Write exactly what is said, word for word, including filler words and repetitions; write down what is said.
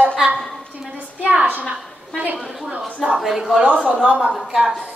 Eh. Ti mi dispiace, ma, ma che è pericoloso? No, pericoloso no, ma perché...